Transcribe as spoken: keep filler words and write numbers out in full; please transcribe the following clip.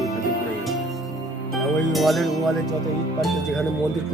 ওই ওয়ালের ওয়ালে যত ইট পাটকেল যেখানে মন্দির।